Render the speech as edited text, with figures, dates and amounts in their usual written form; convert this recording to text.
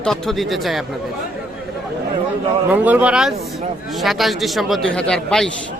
তথ্য দিতে চাই আপনাদের। মঙ্গলবার আজ 27 ডিসেম্বর 2022।